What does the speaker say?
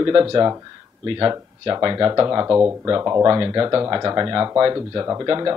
Kita bisa lihat siapa yang datang atau berapa orang yang datang, acaranya apa, itu bisa. Tapi kan